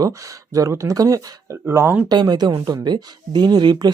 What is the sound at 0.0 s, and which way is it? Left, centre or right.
Speech, right.